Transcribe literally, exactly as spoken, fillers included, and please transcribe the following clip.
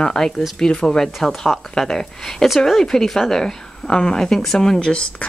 Not like this beautiful red-tailed hawk feather. It's a really pretty feather. Um, I think someone just